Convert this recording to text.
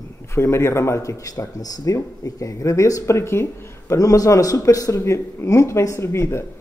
Foi a Maria Ramalho que aqui está que me cedeu e quem agradeço. Para quê? Para numa zona super servida, muito bem servida.